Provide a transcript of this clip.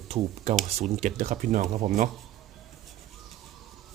ธูป907นะครับพี่น้องครับผมเนาะ